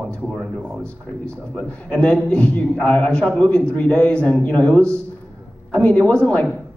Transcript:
On tour and do all this crazy stuff. And then I shot the movie in 3 days, and it was, I mean, it wasn't like